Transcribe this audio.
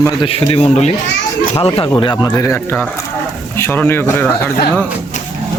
সম্মানিত সুধী মণ্ডলী, হালকা করে আপনাদের একটা স্মরণীয় করে রাখার জন্য।